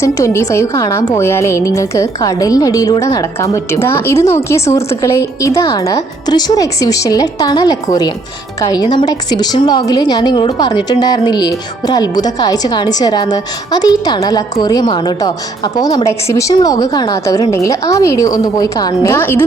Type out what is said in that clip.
25 കാണാൻ പോയാലേ നിങ്ങൾക്ക് കടലിനടിയിലൂടെ നടക്കാൻ പറ്റും. ഇത് നോക്കിയ സുഹൃത്തുക്കളെ, ഇതാണ് തൃശ്ശൂർ എക്സിബിഷനിലെ ടണൽ അക്വേറിയം. കഴിഞ്ഞ നമ്മുടെ എക്സിബിഷൻ വ്ളോഗിൽ ഞാൻ നിങ്ങളോട് പറഞ്ഞിട്ടുണ്ടായിരുന്നില്ലേ ഒരു അത്ഭുത കാഴ്ച കാണിച്ചു തരാമെന്ന്. അത് ഈ ടണൽ അക്വേറിയമാണ് കേട്ടോ. അപ്പോൾ നമ്മുടെ എക്സിബിഷൻ വ്ളോഗ് കാണാത്തവരുണ്ടെങ്കിൽ ആ വീഡിയോ ഒന്ന് പോയി കാണണേ. ഇത്.